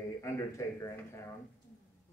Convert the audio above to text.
Undertaker in town.